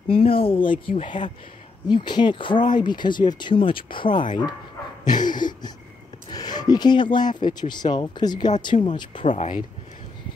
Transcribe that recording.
No, like you can't cry because you have too much pride. You can't laugh at yourself because you got too much pride.